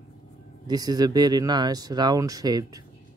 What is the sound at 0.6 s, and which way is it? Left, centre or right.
Speech, centre.